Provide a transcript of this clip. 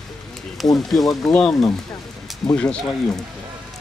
Он пел о главном, мы же о своем.